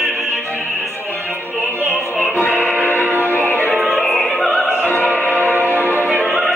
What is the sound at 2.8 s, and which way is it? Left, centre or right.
Music, left.